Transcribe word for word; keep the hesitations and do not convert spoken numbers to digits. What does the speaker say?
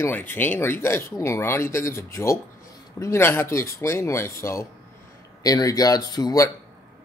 My chain? Are you guys fooling around? You think it's a joke? What do you mean I have to explain myself in regards to what?